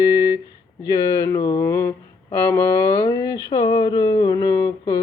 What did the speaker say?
যেন আমায় স্মরণ।